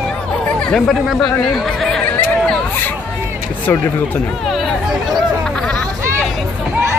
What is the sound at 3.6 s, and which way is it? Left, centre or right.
Speech, left.